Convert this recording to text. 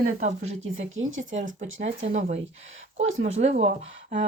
Етап в житті закінчиться і розпочнеться новий. В когось, можливо,